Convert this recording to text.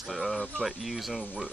To play using.